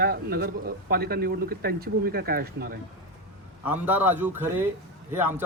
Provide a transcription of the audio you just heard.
नगरपालिका निवडणुकीत त्यांची भूमिका काय असणार आहे? आमदार राजू खरे हे आमच्या.